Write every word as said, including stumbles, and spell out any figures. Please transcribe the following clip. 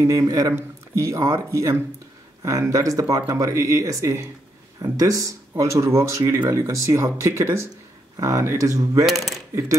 Name E R M, E R E M, and that is the part number A A S A. And this also works really well. You can see how thick it is, and it is where it is.